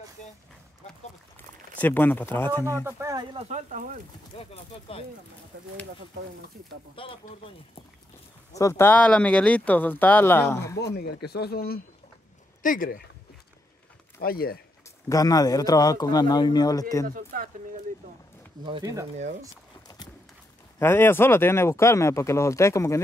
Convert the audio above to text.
Sí, es bueno para trabajar también. Ahí la suelta, Joel. ¿Crees que la suelta? Sí, ahí la suelta bien mansita, pues. Soltala, Miguelito, soltala. Vos, Miguel, que sos un tigre. Ayer. Ganadero, trabaja con ganado y miedo les tiene. Soltaste, Miguelito. No le tiene miedo. Ella sola te viene a buscarme para que lo soltés como que.